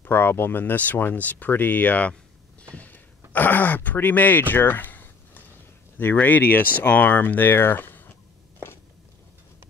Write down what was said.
problem, and this one's pretty major. The radius arm there.